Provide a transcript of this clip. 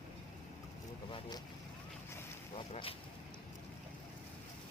ดูกับว่าดูแล้ว ว่าไปแล้ว